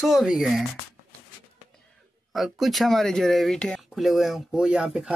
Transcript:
सो भी गए हैं। और कुछ हमारे जो रैबिट हैं खुले हुए हैं वो यहाँ पे खा।